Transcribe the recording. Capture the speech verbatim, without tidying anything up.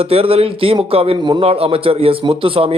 தேர்தலில் திமுகவின் முன்னாள் அமைச்சர் எஸ் முத்துசாமி.